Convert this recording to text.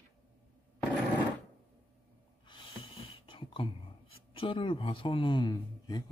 잠깐만, 숫자를 봐서는 얘가.